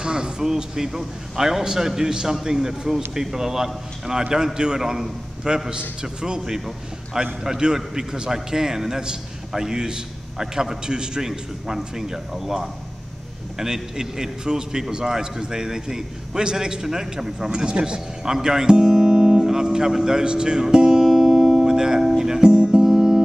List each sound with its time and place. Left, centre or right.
0.0 s a sound: right
0.5 s a man's voice: centre
22.6 s music: centre